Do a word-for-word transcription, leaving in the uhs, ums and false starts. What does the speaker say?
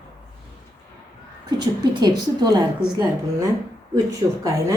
Küçük bir tepsi dolar kızlar bunlar. Üç yufkayla.